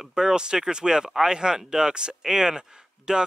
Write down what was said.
Barrel stickers. We have I Hunt Ducks and Duck.